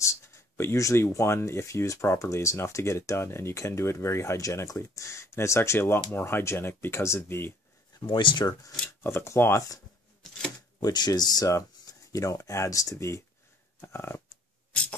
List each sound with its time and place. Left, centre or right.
0.0 s speech: left
8.0 s speech: left
9.0 s speech: left
10.8 s speech: left
13.7 s dog: left